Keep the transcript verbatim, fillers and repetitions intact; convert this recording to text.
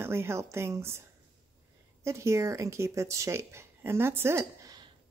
Help things adhere and keep its shape. And that's it.